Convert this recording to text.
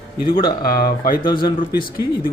ఇది కూడా 5000 రూపీస్కి ఇది.